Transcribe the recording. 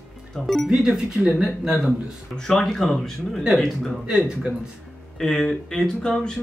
Tamam. Video fikirlerini nereden buluyorsun? Şu anki kanalım için değil mi? Evet. Eğitim kanalım. Eğitim kanalı için. Eğitim kanalım için.